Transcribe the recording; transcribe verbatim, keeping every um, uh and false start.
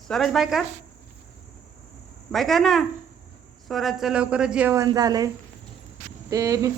Swaraj, bye कर, bye कर ना. स्वराजचं लवकरच जेवण झालंय. ते मी.